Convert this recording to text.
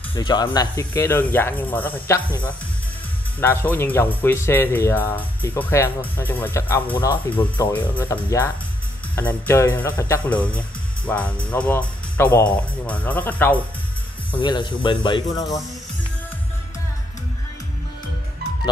Lựa chọn em này thiết kế đơn giản nhưng mà rất là chắc nha các bác. Đa số những dòng QC thì chỉ có khen thôi, nói chung là chất âm của nó thì vượt trội ở cái tầm giá, anh em chơi rất là chất lượng nha, và nó trâu bò nhưng mà nó rất là trâu, có nghĩa là sự bền bỉ của nó các bác.